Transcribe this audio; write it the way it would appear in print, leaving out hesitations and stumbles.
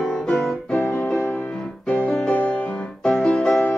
(no speech)